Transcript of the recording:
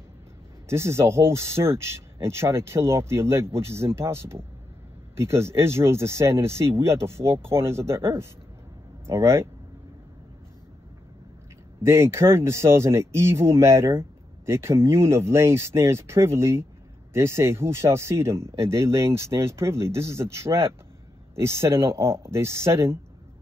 This is a whole search and try to kill off the elect, which is impossible. Because Israel is the sand of the sea. We are the four corners of the earth. All right? They encourage themselves in an evil matter. They commune of laying snares privily. They say, who shall see them? And they laying snares privily. This is a trap. They setting up. They setting.